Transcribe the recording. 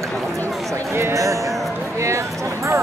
It's like yeah.